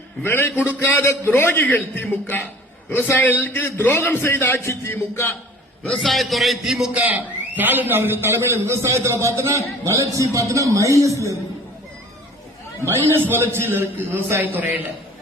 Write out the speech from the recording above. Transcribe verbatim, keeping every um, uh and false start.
விலை கொடுக்காத துரோகிகள் திமுக. விவசாயிகளுக்கு துரோகம் செய்த ஆட்சி திமுக. விவசாயத்துறை திமுக ஸ்டாலின் அவர்கள் தலைமையில் விவசாயத்துல பார்த்தோன்னா வளர்ச்சி பார்த்தோன்னா மைனஸ்ல இருக்கு, மைனஸ் வளர்ச்சியில் இருக்கு விவசாயத்துறையில.